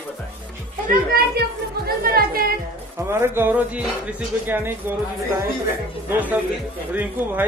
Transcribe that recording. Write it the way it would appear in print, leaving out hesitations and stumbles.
Hello guys, अपने बगल में रहते हैं। हमारे गौरव जी, कृषि वैज्ञानिक गौरव जी बताएं दो शब्द। रिंकू भाई।